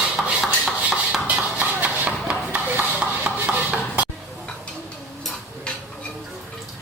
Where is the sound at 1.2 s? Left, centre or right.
Centre.